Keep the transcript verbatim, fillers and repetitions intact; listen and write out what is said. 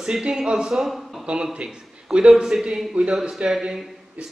Sitting also common things. Without sitting, without standing.